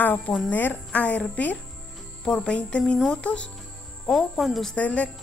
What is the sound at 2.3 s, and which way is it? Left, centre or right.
Music, left.